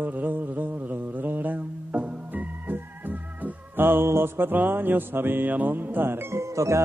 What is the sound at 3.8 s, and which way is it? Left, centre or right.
Speech, right.